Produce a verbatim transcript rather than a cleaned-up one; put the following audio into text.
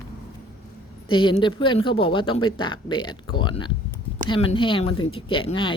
แต่เห็นแต่เพื่อนเขาบอกว่าต้องไปตากแดดก่อนอะ ให้มันแห้งมันถึงจะแกะง่าย